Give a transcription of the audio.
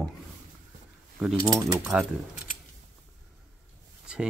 그리고 요 가드.